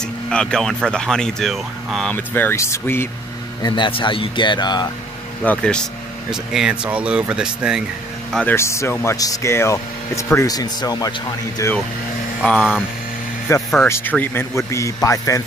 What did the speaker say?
Going for the honeydew. It's very sweet, and that's how you get, look, there's ants all over this thing. There's so much scale. It's producing so much honeydew. The first treatment would be bifenthrin.